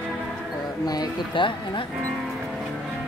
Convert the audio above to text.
Kalau naik kuda enak.